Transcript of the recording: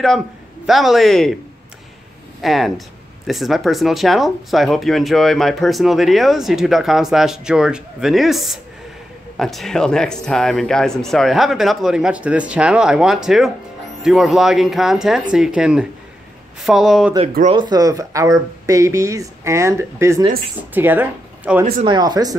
Family. And this is my personal channel, so I hope you enjoy my personal videos, youtube.com/georgevanous. Until next time, and guys, I'm sorry, I haven't been uploading much to this channel. I want to do more vlogging content so you can follow the growth of our babies and business together. Oh, and this is my office.